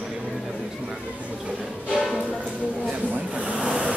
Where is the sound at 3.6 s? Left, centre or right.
Right.